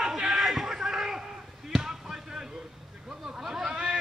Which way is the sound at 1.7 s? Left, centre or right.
Centre.